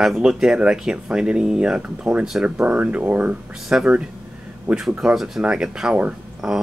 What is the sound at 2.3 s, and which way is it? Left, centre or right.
Speech, centre.